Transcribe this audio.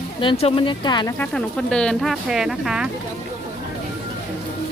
เดินชมบรรยากาศนะคะ ถนนคนเดินท่าแพนะคะ